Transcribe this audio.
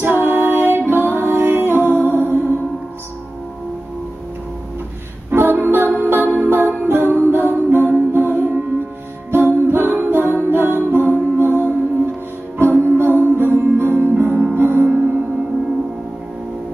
Inside my arms. Bum bum bum bum bum bum bum bum bum bum bum bum bum bum bum bum bum bum bum.